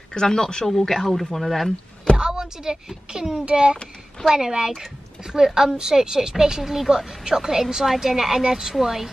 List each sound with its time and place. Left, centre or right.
0.1 s speech: centre
2.1 s a woman's voice: centre
3.7 s a child's voice: left
4.3 s a woman's voice: centre